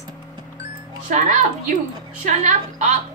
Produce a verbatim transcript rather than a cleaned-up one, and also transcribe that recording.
Shut up, you! Shut up, up.